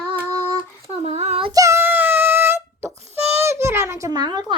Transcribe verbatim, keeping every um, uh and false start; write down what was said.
어머, 짠! 녹색을 하면 좀 망할 것.